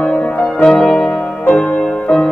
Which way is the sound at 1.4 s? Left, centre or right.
Left.